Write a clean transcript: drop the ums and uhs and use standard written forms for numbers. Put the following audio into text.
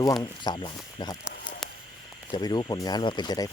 ด้วงสามหลังนะครับ จะไปดูผลงานว่าเป๋นจาใด